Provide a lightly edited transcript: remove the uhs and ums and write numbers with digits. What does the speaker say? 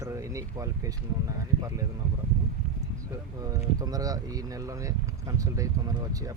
Any qualification ఉన్నా కానీ పర్లేదు, no problem. So తొందరగా ఈ నెలలోనే కన్సల్ట్ అయ్యి తొందరగా వచ్చి.